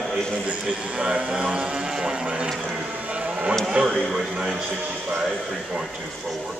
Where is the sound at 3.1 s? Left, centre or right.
Right.